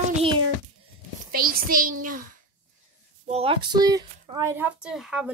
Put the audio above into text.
Here, facing, well, actually, I'd have to have